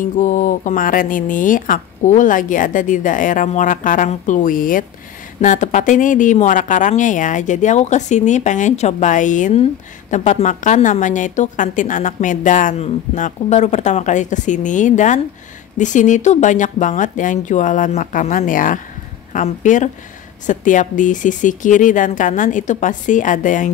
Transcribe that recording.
Minggu kemarin ini aku lagi ada di daerah Muara Karang Pluit. Nah, tepatnya ini di Muara Karangnya ya. Jadi aku kesini pengen cobain tempat makan namanya itu Kantin Anak Medan. Nah, aku baru pertama kali kesini dan di sini tuh banyak banget yang jualan makanan ya. Hampir setiap di sisi kiri dan kanan itu pasti ada yang